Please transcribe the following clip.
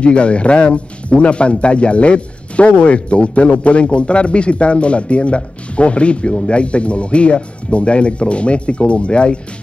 GB de RAM, una pantalla LED. Todo esto usted lo puede encontrar visitando la tienda Corripio, donde hay tecnología, donde hay electrodomésticos, donde hay